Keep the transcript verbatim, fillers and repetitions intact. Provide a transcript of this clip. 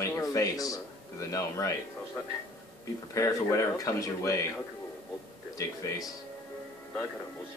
At your face, because I know I'm right. Be prepared for whatever comes your way, dick face.